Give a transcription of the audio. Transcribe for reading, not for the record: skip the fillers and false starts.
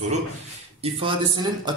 Soru. İfadesinin